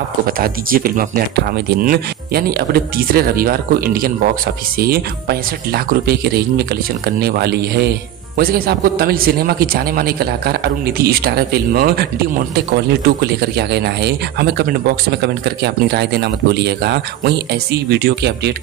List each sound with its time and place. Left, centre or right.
0.4 s a man's voice: right